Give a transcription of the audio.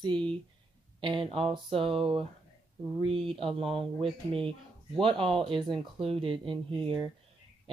See and also read along with me what all is included in here.